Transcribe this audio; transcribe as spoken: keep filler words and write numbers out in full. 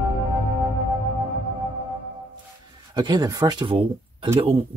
Okay then, first of all, a little